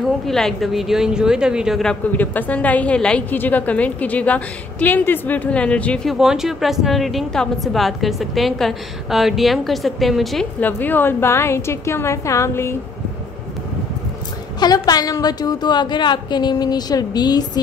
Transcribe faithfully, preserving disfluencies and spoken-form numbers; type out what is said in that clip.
Hope you like the video, enjoy the video. अगर आपको video पसंद आई है, लाइक कीजिएगा, कमेंट कीजिएगा। Claim this beautiful energy. If you want your personal reading तो आप मुझसे बात कर सकते हैं, डी एम कर सकते हैं मुझे। Love you all, bye, take care my family. Hello pile number two. तो अगर आपके name initial B C.